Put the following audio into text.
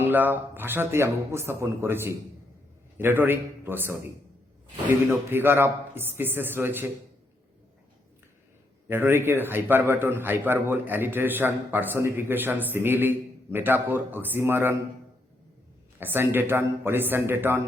বাংলা ভাষাতেই আমি উপস্থাপন করেছি রেটরিক প্রসোডি। বিভিন্ন figure of speeches রয়েছে রেটরিকের: hyperbaton, hyperbole, alliteration, personification, simile, metaphor, oxymoron, asyndeton, polysyndeton।